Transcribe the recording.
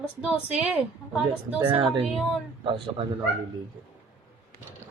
Alas 12. Hanggang alas 12 lang yun. Tapos saka na lang liligo.